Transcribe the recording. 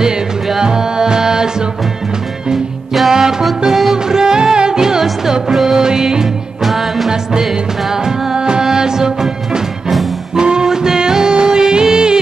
Βγάζω κι από το βράδυ ως το πρωί αναστενάζω. Ούτε ο